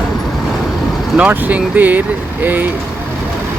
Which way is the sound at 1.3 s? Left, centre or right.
Right.